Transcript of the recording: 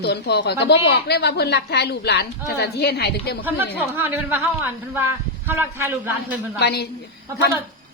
ตนพอข่อยก็บ่บอกเลยว่าเพิ่นลักถ่ายรูปหลานกะสันสิเฮ็ดให้ตั้งแต่เมื่อ เพิ่นมา คืนนี่ ทวงเฮานี่เพิ่นว่าเฮาอันเพิ่นว่าเฮารักถ่ายรูปหลานเพิ่นเพิ่นว่า บัดนี้ เพิ่น